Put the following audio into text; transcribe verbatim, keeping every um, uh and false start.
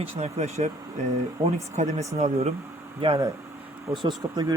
İçin arkadaşlar on x kademesini alıyorum. Yani osiloskopta.